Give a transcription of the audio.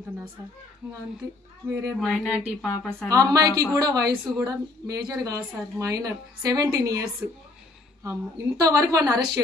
అంటున్నా సార్. ఇంకా అంతే, వేరే మైనార్టీ పాప సార్. ఆ అమ్మాయికి కూడా వయసు కూడా మేజర్ కాదు sir, minor, 17 years. ఇంతవరకు వాడిని అరెస్ట్.